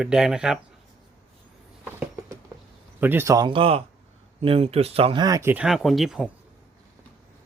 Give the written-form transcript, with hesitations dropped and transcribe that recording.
จุดแดงนะครับ ตัวที่สองก็ 1.25-5คูณ26